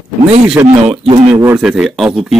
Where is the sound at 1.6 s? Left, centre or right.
Centre.